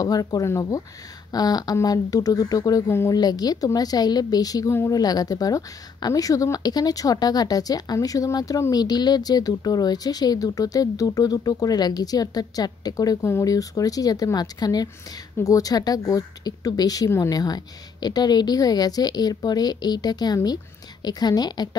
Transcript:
Cover করে নেবো আমার দুটো দুটো করে ঘুঙুর লাগিয়ে। তোমরা চাইলে বেশি ঘুঙুরও লাগাতে পারো। আমি শুধু এখানে 6টা ঘাট আছে, আমি শুধুমাত্র মিডিলের যে দুটো রয়েছে সেই দুটোতে দুটো দুটো করে লাগিয়েছি, অর্থাৎ 4টে করে ঘুঙুর ইউজ করেছি, যাতে মাঝখানের গোছাটা একটু বেশি মনে হয়। এটা রেডি হয়ে গেছে। এরপরে এইটাকে আমি এখানে একটা